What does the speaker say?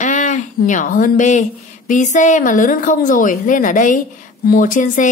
A nhỏ hơn B. Vì C mà lớn hơn 0 rồi nên ở đây 1 trên C.